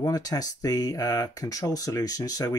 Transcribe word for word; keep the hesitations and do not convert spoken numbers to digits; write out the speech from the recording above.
We want to test the uh, control solution, so we